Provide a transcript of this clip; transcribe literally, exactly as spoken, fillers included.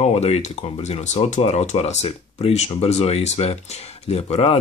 Ovo da vidite kojom brzinom se otvara, otvara se prilično brzo i sve lijepo radi.